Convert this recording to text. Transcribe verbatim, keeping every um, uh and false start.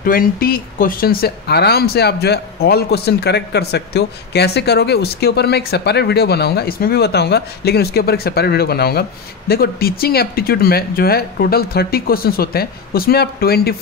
Twenty question से आराम से आप जो है all question correct कर सकते हो। कैसे करोगे उसके ऊपर मैं एक सेपरेट वीडियो बनाऊंगा, इसमें भी बताऊंगा, लेकिन उसके ऊपर एक सेपरेट वीडियो बनाऊंगा। देखो टीचिंग एप्टीट्यूड में जो है total thirty question होते हैं, उसमें आप ट्वेंटी।